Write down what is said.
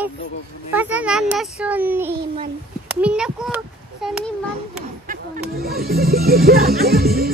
पसंद आना सोनीमन। मिन्ना को सोनीमन।